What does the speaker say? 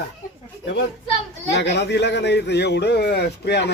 हे बघ, लग्नात गेला का नाही एवढं स्प्रे.